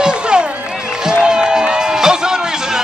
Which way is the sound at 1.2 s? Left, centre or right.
Centre.